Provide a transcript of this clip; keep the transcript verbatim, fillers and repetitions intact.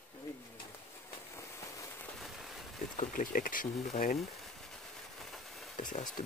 Jetzt kommt gleich Action rein. Das erste.